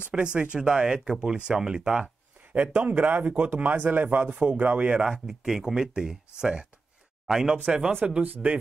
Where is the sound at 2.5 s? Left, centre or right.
Right.